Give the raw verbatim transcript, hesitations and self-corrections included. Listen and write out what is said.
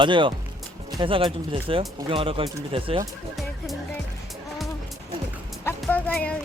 맞아요. 회사 갈 준비 됐어요? 구경하러 갈 준비 됐어요? 네, 근데 어, 아빠가 여기.